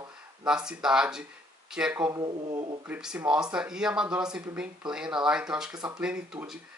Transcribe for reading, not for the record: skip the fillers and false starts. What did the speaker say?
na cidade, que é como o clipe se mostra, e a Madonna sempre bem plena lá, então acho que essa plenitude